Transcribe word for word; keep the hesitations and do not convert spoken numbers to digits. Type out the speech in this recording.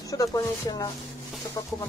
Все дополнительно запаковано.